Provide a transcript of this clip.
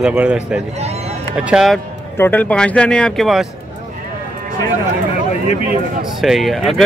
ज़बरदस्त है जी। अच्छा, टोटल 5 दाने हैं आपके पास? ये भी है। सही है। अगर।